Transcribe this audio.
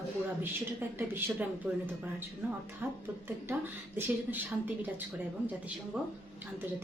পুরো বিশ্বটাকে একটা বিশ্বগ্রামে পরিণত করার জন্য, অর্থাৎ প্রত্যেকটা দেশের জন্য শান্তি বিরাজ করে এবং জাতিসংঘ আন্তর্জাতিক।